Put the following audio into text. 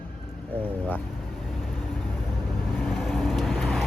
เออว่ะ